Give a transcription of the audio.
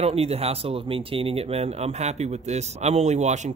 I don't need the hassle of maintaining it, man. I'm happy with this. I'm only washing